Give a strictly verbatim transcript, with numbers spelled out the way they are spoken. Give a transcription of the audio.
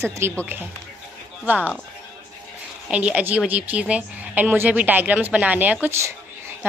सुथरी बुक है, वाह। एंड ये अजीब अजीब चीज़ें, एंड मुझे भी डायग्राम्स बनाने हैं कुछ।